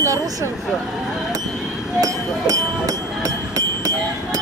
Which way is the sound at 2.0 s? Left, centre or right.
Right.